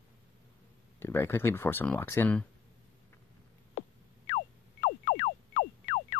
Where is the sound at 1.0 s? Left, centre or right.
Centre.